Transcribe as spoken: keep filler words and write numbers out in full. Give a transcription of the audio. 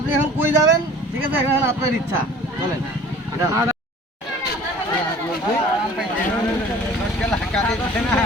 আপনি এখন কই যাবেন? ঠিক আছে, এখন আপনার ইচ্ছা, চলেন। যান।